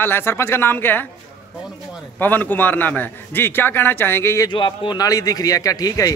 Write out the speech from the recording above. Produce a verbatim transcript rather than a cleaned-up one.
है। सरपंच का नाम क्या है? पवन कुमार है। पवन कुमार नाम है जी। क्या कहना चाहेंगे, ये जो आपको नाली दिख रही है, क्या ठीक है?